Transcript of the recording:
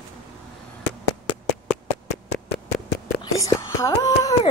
It's hard.